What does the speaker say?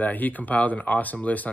That he compiled an awesome list on